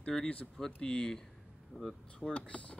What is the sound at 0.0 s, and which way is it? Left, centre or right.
Speech, centre.